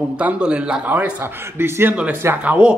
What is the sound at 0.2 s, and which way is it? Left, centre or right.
A man's voice, centre.